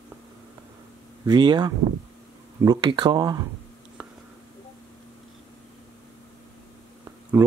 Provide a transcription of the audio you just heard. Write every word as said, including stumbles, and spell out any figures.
Via, rookie card.